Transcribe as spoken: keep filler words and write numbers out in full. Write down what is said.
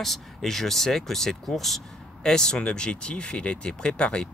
Et je sais que cette course est son objectif. Il a été préparé.